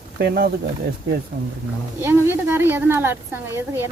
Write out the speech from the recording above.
இப்போ என்னதுக்கு அது எஸ்பிஎஸ் வந்துருக்குங்க? எங்கள் வீட்டுக்காரர் எதனால் அடிச்சாங்க, எதுக்கு?